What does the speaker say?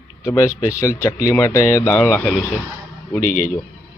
તો ભાઈ, સ્પેશિયલ ચકલી માટે અહીંયા દાણ રાખેલું છે, ઉડી ગઈ જો.